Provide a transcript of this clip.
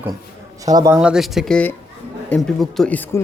সারা বাংলাদেশ থেকে এমপিভুক্ত স্কুল।